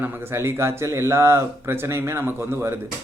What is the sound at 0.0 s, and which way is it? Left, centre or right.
Speech, right.